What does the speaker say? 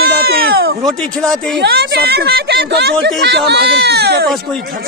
जाते हैं, रोटी खिलाते हैं, सब कुछ। उनको बोलते हैं कि हम अगर किसी के पास कोई खर्चा।